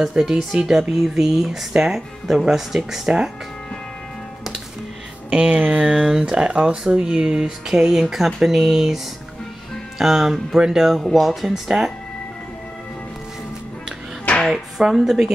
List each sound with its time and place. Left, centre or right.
0.2 s speech: centre
5.3 s speech: right
5.9 s speech: centre
14.5 s speech: centre